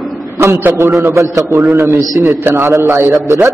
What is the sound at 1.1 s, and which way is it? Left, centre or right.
Speech, right.